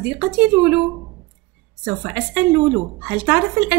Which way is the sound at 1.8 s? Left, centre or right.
Right.